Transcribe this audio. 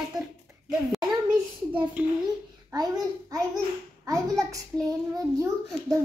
Hello, Miss Daphne. I will explain with you the.